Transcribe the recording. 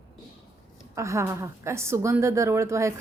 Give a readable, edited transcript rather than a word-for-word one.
हा हा हा, काय सुगंध दरवळतो आहे.